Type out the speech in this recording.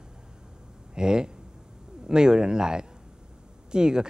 哎，没有人来。第一个。